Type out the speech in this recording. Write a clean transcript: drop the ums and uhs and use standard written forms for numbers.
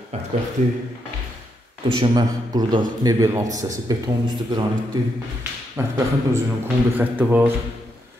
Mətbəxdir. Döşəmə burada mebelin alt hissəsi beton, üstü qranitdir. Mətbəxin özünün kombi xətti var.